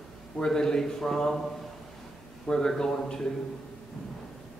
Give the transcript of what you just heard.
Where they leave from, where they're going to.